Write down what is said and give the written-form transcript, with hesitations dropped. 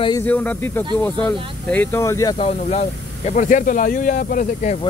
Ahí sí un ratito que hubo sol, ahí todo el día estaba nublado. Que por cierto, la lluvia parece que se fue.